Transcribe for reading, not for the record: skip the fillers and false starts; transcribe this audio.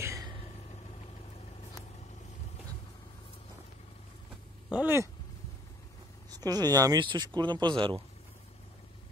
No ale z korzeniami jest coś kurno po zero.